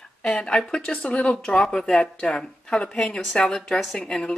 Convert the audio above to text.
And I put just a little drop of that jalapeno salad dressing and a